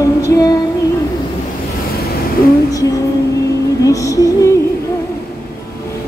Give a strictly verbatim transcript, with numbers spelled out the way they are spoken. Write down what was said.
着你，不着你的时候。